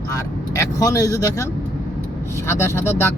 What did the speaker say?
আর এখন এই যে দেখেন সাদা সাদা দাগ।